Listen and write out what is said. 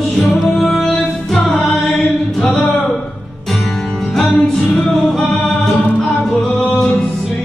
Surely find another, and to her I will sing.